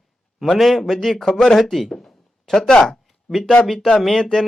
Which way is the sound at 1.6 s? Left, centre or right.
Centre.